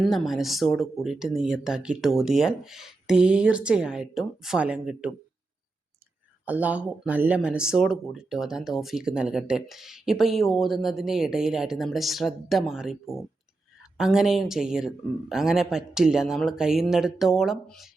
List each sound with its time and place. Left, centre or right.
0.0 s speech: centre
6.4 s speech: centre